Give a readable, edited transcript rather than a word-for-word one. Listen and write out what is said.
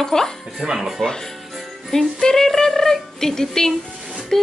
Escobar. Este es Manolo Escobar. Tin, tin, tin.